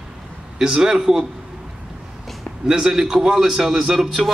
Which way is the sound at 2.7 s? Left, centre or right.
Centre.